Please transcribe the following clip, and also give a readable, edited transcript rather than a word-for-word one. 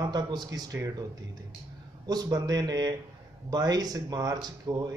तक उसकी स्टेट होती थी। उस बंदे ने 22 मार्च को।